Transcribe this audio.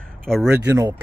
Original.